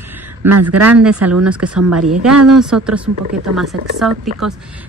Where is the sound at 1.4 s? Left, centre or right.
Centre.